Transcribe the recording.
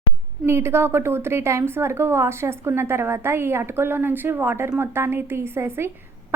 నీట్గా ఒక 2-3 టైమ్స్ వరకు వాష్ చేసుకున్న తర్వాత ఈ అటుకుల్లో నుంచి వాటర్ మొత్తాన్ని తీసేసి.